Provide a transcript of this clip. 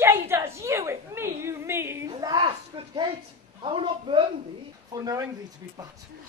As you, if me you mean. Alas, good Kate, I will not burden thee, for knowing thee to be but